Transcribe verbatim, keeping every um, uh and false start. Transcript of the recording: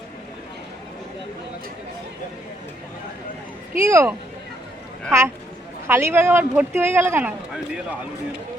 কি গো, খালি ব্যাগ আবার ভর্তি হয়ে গেল কেন? আমি নিয়ে এলাম, আলু নিয়ে এলাম।